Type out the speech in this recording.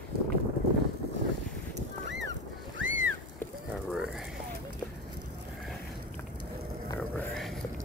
All right. All right.